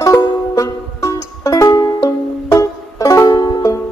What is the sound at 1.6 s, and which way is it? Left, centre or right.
Music, left.